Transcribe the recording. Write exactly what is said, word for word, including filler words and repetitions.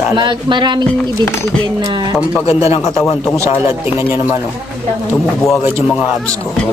Mag, maraming ibinibigay na Pampaganda ng katawan tong salad. Tingnan nyo naman oh. Tumubo agad yung mga abs ko.